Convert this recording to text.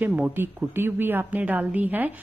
मोटी कुटी हुई आपने डाल दी है।